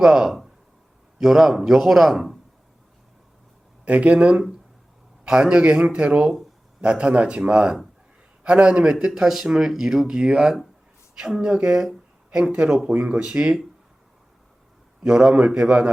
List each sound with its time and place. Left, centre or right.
0.0 s a man's voice: centre
3.8 s speech: right
15.0 s speech: centre